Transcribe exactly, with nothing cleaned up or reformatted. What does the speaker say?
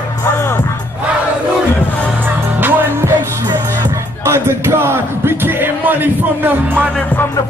Hallelujah. One nation under God, we getting money from the money from the.